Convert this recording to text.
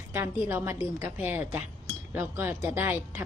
การที่เรามาดื่มกาแฟจ้ะเราก็จะได้ท